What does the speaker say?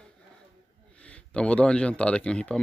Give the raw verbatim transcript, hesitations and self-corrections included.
Então vou dar uma adiantada aqui no ripamento.